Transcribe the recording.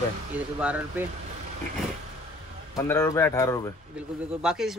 ये देखिए 12 रुपये, 15 रुपये, 18 रुपये। बिल्कुल बिल्कुल। बाकी इसमें।